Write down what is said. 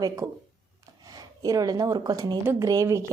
ಬೇಕು. ಈರುಳ್ಳಿನ ಹುರ್ಕೋತೀನಿ. ಇದು ಗ್ರೇವಿಗೆ.